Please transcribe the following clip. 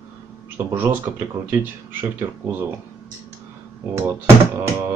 чтобы жестко прикрутить шифтер к кузову. Вот.